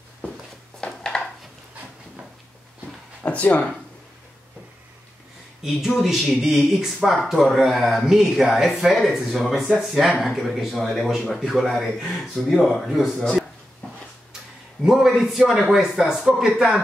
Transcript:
Azione. I giudici di X Factor, Mika e Fedez si sono messi assieme anche perché ci sono delle voci particolari su di loro, giusto? Sì. Nuova edizione questa, scoppiettante.